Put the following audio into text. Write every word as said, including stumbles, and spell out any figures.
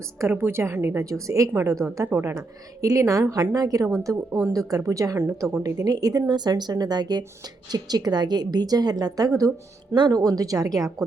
ಕರ್ಬೂಜ ಹಣ್ಣಿನ ಜ್ಯೂಸ್ ಹೇಗೆ ಮಾಡೋದು ಅಂತ ನೋಡೋಣ. ಇಲ್ಲಿ ನಾನು ಹಣ್ಣಾಗಿರೋ ಒಂದು ಒಂದು ಕರ್ಬೂಜ ಹಣ್ಣು ತೊಗೊಂಡಿದ್ದೀನಿ. ಇದನ್ನು ಸಣ್ಣ ಸಣ್ಣದಾಗಿ ಚಿಕ್ಕ ಚಿಕ್ಕದಾಗಿ ಬೀಜ ಎಲ್ಲ ತೆಗೆದು ನಾನು ಒಂದು ಜಾರ್ಗೆ ಹಾಕ್ಕೊತೀನಿ.